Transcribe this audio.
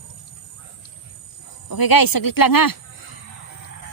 Okay guys, saglit lang ha.